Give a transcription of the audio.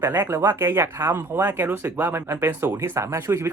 แต่แรกเลยว่าแกอยากทำเพราะว่าแกรู้สึกว่ามันเป็นศูนย์ที่สามารถช่วยชีวิต